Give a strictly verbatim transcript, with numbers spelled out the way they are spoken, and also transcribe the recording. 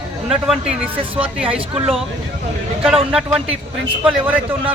ఉన్నటువంటి నిస్సస్వాతి హై స్కూల్లో ఇక్కడ ఉన్నటువంటి ప్రిన్సిపల్ ఎవరైతే ఉన్నారో.